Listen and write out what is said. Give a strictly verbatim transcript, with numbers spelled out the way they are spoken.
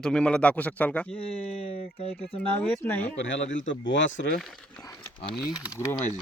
तुम्ही मला दाखवू शकताल का? हे काही त्याचं नाव येत नाही. आपण ह्याला दिलं तर भुवास्त्र आणि ग्रो मॅजिक.